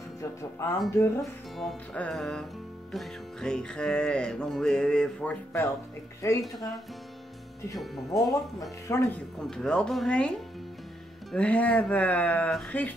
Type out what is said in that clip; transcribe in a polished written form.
Of ik dat wel aandurf, want er is ook regen en onweer weer voorspeld, et cetera. Het is ook bewolkt, maar het zonnetje komt er wel doorheen. We hebben gisteren.